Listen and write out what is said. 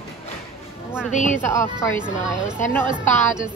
Wow. So these are our frozen aisles. They're not as bad as